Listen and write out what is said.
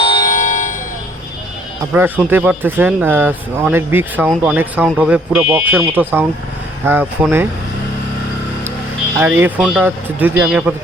আপনারা শুনতেই পারতেছেন, অনেক বিগ সাউন্ড, অনেক সাউন্ড হবে, পুরো বক্সের মতো সাউন্ড ফোনে। আর এই ফোনটা যদি আমি আপনাদের